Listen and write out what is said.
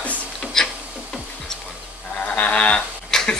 Responde. Ah.